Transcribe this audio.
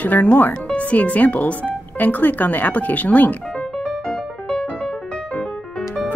To learn more, see examples, and click on the application link.